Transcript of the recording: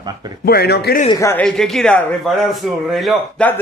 Bueno, ¿querés dejar? El que quiera reparar su reloj, date.